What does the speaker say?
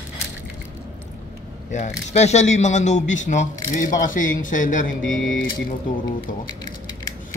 Yan. Especially mga newbies, no? Yung iba kasi yung seller hindi tinuturo to.